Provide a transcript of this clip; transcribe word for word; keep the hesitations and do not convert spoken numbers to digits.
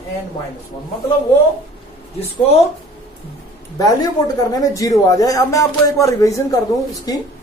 N minus one, मतलब वो जिसको वैल्यू पुट करने में जीरो आ जाए। अब मैं आपको एक बार रिवीजन कर दूं इसकी।